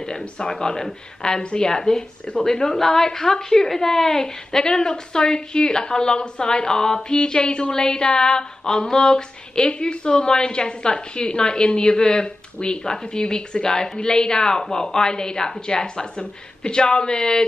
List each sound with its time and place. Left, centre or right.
0.0 s a woman's voice: left
7.7 s a woman's voice: left